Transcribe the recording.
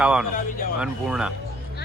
ખાવાનું અન્નપૂર્ણા.